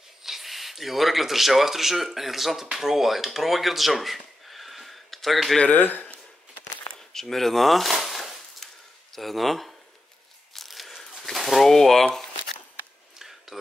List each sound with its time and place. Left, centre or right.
0.2 s speech: centre
5.7 s speech: left
7.0 s a sound: centre
9.1 s speech: centre
10.7 s a sound: centre
11.0 s pigeon: centre
13.5 s speech: centre